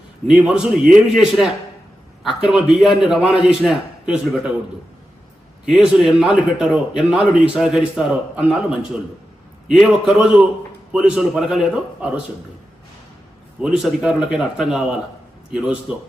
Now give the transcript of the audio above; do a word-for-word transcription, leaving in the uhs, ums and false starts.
నీ మనుషులు ఏమి చేసినా, అక్రమ బియ్యాన్ని రవాణా చేసినా కేసులు పెట్టకూడదు. కేసులు ఎన్నాళ్ళు పెట్టరో, ఎన్నాళ్ళు నీకు సహకరిస్తారో అన్నాళ్ళు మంచోళ్ళు. ఏ ఒక్కరోజు పోలీసు వాళ్ళు పలకలేదో ఆ రోజు చెడ్డోళ్ళు. పోలీసు అధికారులకైనా అర్థం కావాలా ఈ రోజుతో.